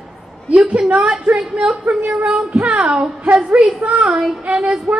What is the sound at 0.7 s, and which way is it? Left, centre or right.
Speech, right.